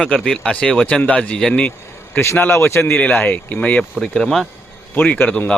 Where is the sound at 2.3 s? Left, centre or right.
Left.